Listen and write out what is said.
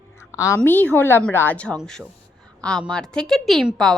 আমি হলাম রাজহংস, আমার থেকে ডিম পাওয়া।